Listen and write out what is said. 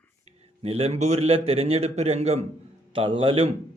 നിലമ്പൂരിലെ തിരഞ്ഞെടുപ്പ് രംഗം തള്ളലും.